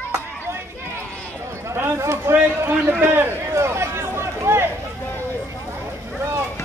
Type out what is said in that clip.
Concentrate on the batter.